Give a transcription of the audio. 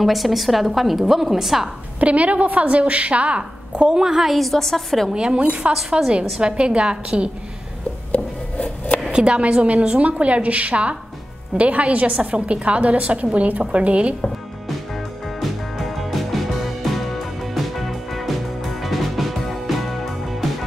Vai ser misturado com amido. Vamos começar? Primeiro eu vou fazer o chá com a raiz do açafrão e é muito fácil fazer. Você vai pegar aqui, que dá mais ou menos uma colher de chá de raiz de açafrão picado. Olha só que bonito a cor dele.